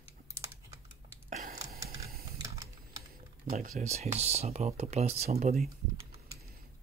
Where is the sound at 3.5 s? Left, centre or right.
Right.